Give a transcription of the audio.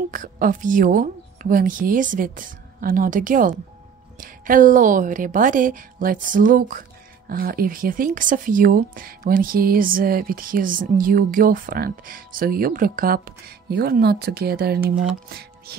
Of you when he is with another girl. Hello everybody, let's look if he thinks of you when he is with his new girlfriend. So you broke up, you're not together anymore.